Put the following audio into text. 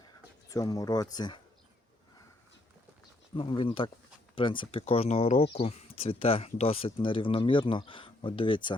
В цьому році, ну, він так, в принципі, кожного року цвіте досить нерівномірно. От дивіться.